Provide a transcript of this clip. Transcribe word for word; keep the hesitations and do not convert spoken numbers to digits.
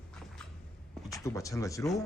이쪽도 마찬가지로.